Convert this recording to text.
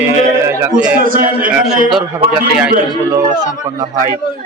যাতে সুন্দরভাবে যাতে আয়োজনগুলো সম্পন্ন হয়।